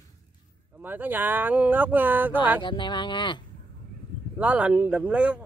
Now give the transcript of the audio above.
Mời cả nhà ăn ốc nha các bạn. Mời anh em ăn nha. Lá lành đùm lấy ốc.